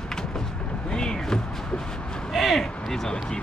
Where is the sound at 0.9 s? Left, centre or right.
Centre.